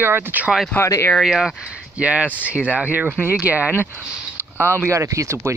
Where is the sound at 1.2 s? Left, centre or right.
Centre.